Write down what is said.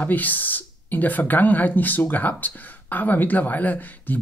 Habe ich es in der Vergangenheit nicht so gehabt, aber mittlerweile die